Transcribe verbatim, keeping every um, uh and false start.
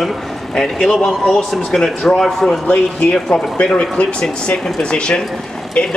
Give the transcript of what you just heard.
And Illawong Awesome's going to drive through and lead here from a Better Eclipse in second position. Edna.